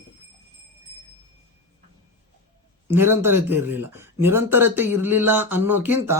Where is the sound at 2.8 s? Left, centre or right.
Centre.